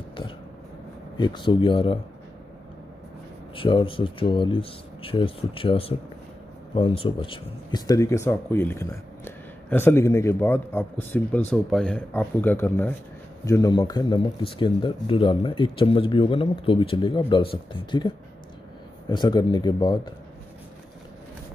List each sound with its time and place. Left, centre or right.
1.1 s speech: centre
3.5 s speech: left